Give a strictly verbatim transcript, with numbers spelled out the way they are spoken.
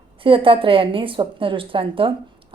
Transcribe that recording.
Shri दत्तात्रयांनी स्वप्नदृष्टांत.